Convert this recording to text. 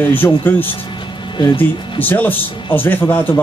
John Kunst, die zelfs als wegwaterbouw.